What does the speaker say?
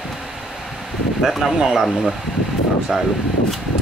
Test nóng ngon lành mọi người, vào xài luôn.